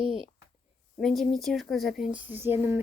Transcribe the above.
Będzie mi ciężko zapiąć z jedną.